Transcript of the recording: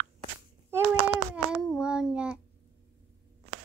Walnut.